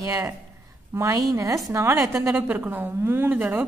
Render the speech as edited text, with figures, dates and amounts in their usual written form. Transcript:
Minus 4 எத்தனை தடவை பெருக்கணும்? 3 தடவை.